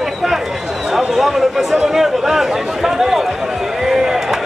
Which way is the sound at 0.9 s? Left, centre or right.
Centre.